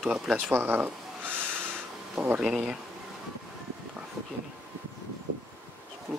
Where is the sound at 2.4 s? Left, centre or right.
Centre.